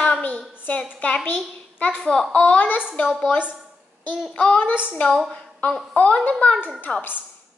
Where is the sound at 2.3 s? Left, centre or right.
Left.